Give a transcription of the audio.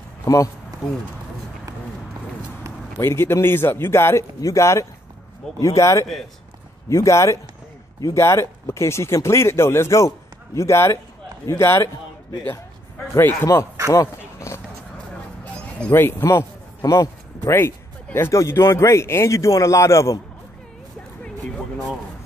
Come on. Boom. Way to get them knees up. You got it. You got it. You got it. You got it. You got it. But can she complete it, though? Let's go. You got it. You got it. You got it. Great. Come on. Come on. Great. Come on. Come on. Great. Let's go. You're doing great. And you're doing a lot of them. Keep working on.